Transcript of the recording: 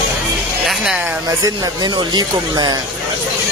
إحنا ما زلنا بننقل ليكم.